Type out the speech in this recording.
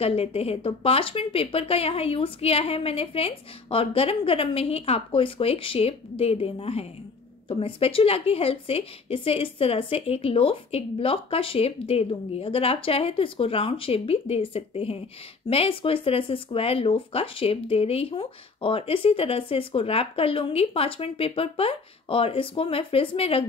कर लेते हैं। तो 5 मिनट पेपर का यहाँ यूज़ किया है मैंने फ्रेंड्स, और गरम गरम में ही आपको इसको एक शेप दे देना है। तो मैं स्पैचुला की हेल्प से इसे इस तरह से एक लोफ, एक ब्लॉक का शेप दे दूंगी। अगर आप चाहें तो इसको राउंड शेप भी दे सकते हैं। मैं इसको इस तरह से स्क्वायर लोफ का शेप दे रही हूँ और इसी तरह से इसको रैप कर लूँगी 5 मिनट पेपर पर और इसको मैं फ्रिज में रख